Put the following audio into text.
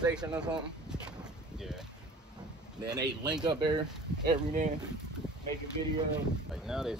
Station or something. Yeah. Then they link up there every day, make a video. Like now they.